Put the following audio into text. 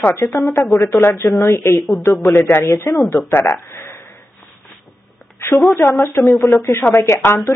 সচেতনতা গড়ে তোলার জন্যই এই উদ্যোগ বলে জানিয়েছেন উদ্যোক্তারা। শুভ জন্মাষ্টমী উপলক্ষে সবাইকে আন্তরিক।